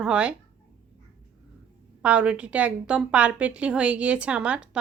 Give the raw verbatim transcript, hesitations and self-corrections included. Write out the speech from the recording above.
হয়। পাউরুটিটা একদম পারফেক্টলি হয়ে গিয়েছে আমার। তো।